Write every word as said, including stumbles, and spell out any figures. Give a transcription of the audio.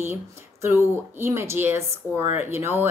through images or, you know,